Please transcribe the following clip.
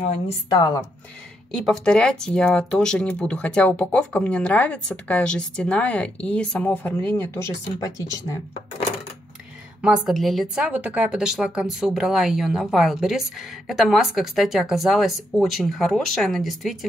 Не стала. И повторять я тоже не буду. Хотя упаковка мне нравится, такая жестяная, и само оформление тоже симпатичное. Маска для лица вот такая подошла к концу, брала ее на Wildberries. Эта маска, кстати, оказалась очень хорошая, она действительно